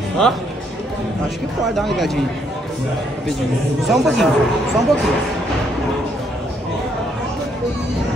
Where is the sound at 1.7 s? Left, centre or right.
Centre.